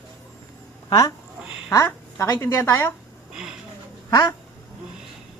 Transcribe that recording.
Ha? Ha? Kakaintindihan tayo? Ha?